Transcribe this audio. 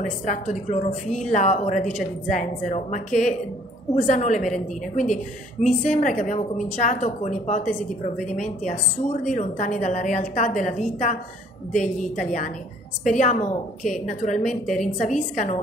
Estratto di clorofilla o radice di zenzero, ma che usano le merendine. Quindi mi sembra che abbiamo cominciato con ipotesi di provvedimenti assurdi, lontani dalla realtà della vita degli italiani. Speriamo che naturalmente rinsaviscano.